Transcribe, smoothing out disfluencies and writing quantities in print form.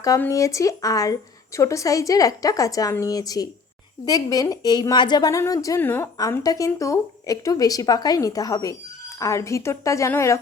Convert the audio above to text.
আম নিয়েছি আর ছোট সাইজের একটা কাঁচা আম নিয়েছি। দেখবেন এই মাজা বানানোর জন্য আমটা কিন্তু একটু বেশি পাকাই নিতে হবে, আর ভিতরটা যেন এরকম।